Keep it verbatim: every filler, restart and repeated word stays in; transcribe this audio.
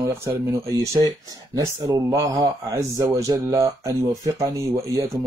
ويقترب منه أي شيء. نسأل الله عز وجل أن يوفقني وإياكم.